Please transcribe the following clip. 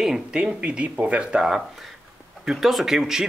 In tempi di povertà, piuttosto che uccidere